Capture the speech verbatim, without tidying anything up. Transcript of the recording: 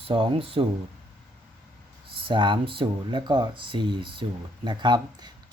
สอง สูตร สาม สูตร แล้วก็ สี่ สูตรนะครับ